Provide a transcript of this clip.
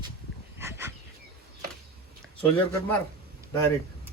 Soldier cut मार direct.